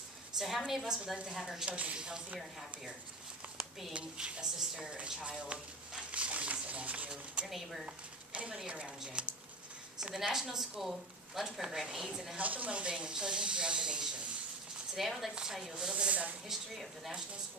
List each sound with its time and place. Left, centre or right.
0.4 s a woman's voice: centre
1.7 s a woman's voice: right
2.0 s speech: centre
3.9 s a woman's voice: centre
6.1 s a sound: right
7.4 s a woman's voice: centre
7.8 s a woman's voice: right; by 12.4 s centre
12.4 s a woman's voice: right
12.9 s speech: centre
15.0 s a woman's voice: centre
16.1 s a woman's voice: right
16.4 s a woman's voice: centre